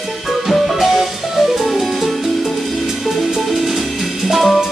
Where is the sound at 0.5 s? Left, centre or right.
Centre.